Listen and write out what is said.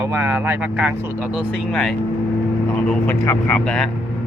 มาไล่พักกลางสุดออโต้ซิ่งใหม่ ลองดูคนขับขับนะฮะ